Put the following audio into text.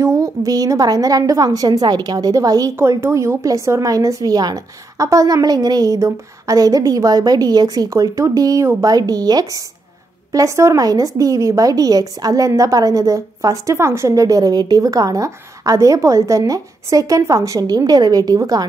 U, V എന്ന് പറയുന്ന രണ്ട് ഫങ്ഷൻസ് ആയിരിക്കാം. അതായത് y equal to u plus or minus v ആണ്. അപ്പോൾ അത് നമ്മൾ എങ്ങനെ എഴുതും? അതായത് dy by dx equal to du by dx plus or minus dv by dx. അതിലെന്താ പറയുന്നത്? ഫസ്റ്റ് ഫംഗ്ഷന്റെ ഡെറിവേറ്റീവ് കാണുക, അതേപോലെ തന്നെ സെക്കൻഡ് ഫംഗ്ഷന്റെയും ഡെറിവേറ്റീവ് കാണുക.